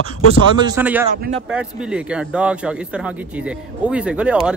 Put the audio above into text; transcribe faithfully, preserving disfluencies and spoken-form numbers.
और साथ में जो है ना यार आपने ना पेट्स भी लेके आए, डॉग शॉग इस तरह की चीज़ें, वो भी सही। और।